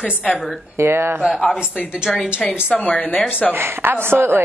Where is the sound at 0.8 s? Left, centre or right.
Right.